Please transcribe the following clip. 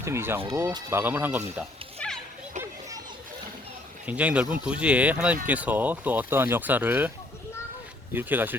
미장으로 마감을 한 겁니다. 굉장히 넓은 부지에 하나님께서 또 어떠한 역사를 일으켜 가실.